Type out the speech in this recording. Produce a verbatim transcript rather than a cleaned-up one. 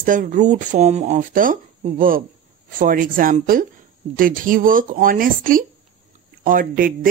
The root form of the verb. For example, did he work honestly or did they?